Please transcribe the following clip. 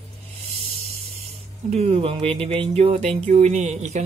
Aduh, Bang Benny Benjo, thank you. Ini ikan.